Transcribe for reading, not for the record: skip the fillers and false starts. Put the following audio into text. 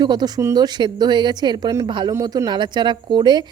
কত সুন্দর সেদ্ধ হয়ে গেছে। এরপর আমি ভালো মতো নাড়াচাড়া করে।